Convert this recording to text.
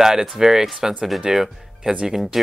That it's very expensive to do because you can do